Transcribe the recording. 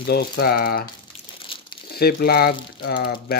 Those Ziploc.